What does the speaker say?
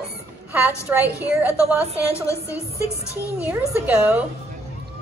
Hatched right here at the Los Angeles Zoo 16 years ago.